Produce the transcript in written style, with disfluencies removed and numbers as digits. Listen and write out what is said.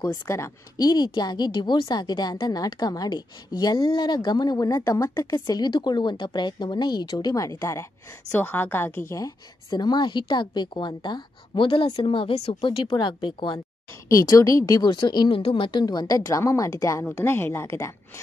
ಗೋಸ್ಕರ ಈ ರೀತಿಯಾಗಿ ಡಿವೋರ್ಸ್ ಆಗಿದೆ ಅಂತ ನಾಟಕ ಮಾಡಿ ಎಲ್ಲರ ಗಮನವನ್ನು ತಮ್ಮತ್ತಕ್ಕೆ ಸೆಳೆದುಕೊಳ್ಳುವಂಥ ಪ್ರಯತ್ನವನ್ನು ಈ ಜೋಡಿ ಮಾಡಿದ್ದಾರೆ. ಸೊ ಹಾಗಾಗಿಯೇ ಸಿನಿಮಾ ಹಿಟ್ ಆಗಬೇಕು ಅಂತ, ಮೊದಲ ಸಿನಿಮಾವೇ ಸೂಪರ್ ಡೂಪರ್ ಆಗಬೇಕು ಅಂತ ಈ ಜೋಡಿ ಡಿವೋರ್ಸು ಇನ್ನೊಂದು ಮತ್ತೊಂದು ಅಂತ ಡ್ರಾಮಾ ಮಾಡಿದೆ ಅನ್ನೋದನ್ನ ಹೇಳಲಾಗಿದೆ.